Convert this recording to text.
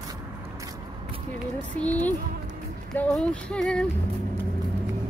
You will see the ocean.